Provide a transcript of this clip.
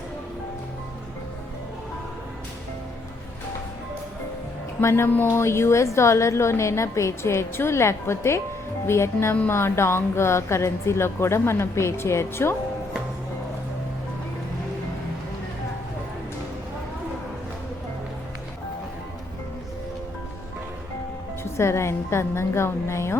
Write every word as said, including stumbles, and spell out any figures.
మనము US డాలర్లోనైనా pay చేయొచ్చు, లేకపోతే వియత్నాం డాంగ్ కరెన్సీలో కూడా మనం పే చేయొచ్చు. చూసారా ఎంత అందంగా ఉన్నాయో.